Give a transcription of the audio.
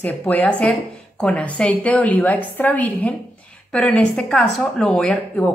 Se puede hacer con aceite de oliva extra virgen, pero en este caso lo voy a, o